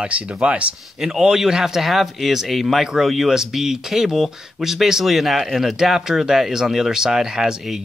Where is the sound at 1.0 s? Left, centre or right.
Centre.